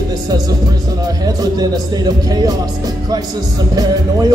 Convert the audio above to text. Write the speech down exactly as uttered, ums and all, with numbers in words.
This as a prison, our heads within a state of chaos, crisis and paranoia.